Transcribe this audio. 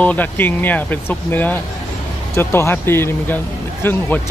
Daging เนี่ยเป็นซุปเนื้อ Coto hati นี่มันก็เครื่องหัวใจ